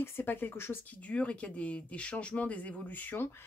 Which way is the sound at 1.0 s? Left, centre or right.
Centre.